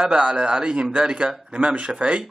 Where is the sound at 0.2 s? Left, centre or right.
Right.